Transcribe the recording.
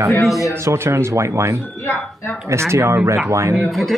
Sauternes white wine, STR red wine.